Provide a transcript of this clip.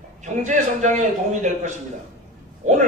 경제 성장에 도움이 될 것입니다. 오늘.